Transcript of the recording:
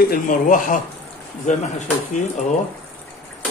المروحة زي ما إحنا شايفين اهو.